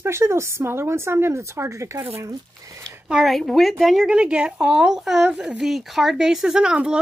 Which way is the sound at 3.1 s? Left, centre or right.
Centre.